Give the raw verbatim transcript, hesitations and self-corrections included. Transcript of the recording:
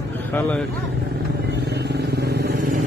خلک.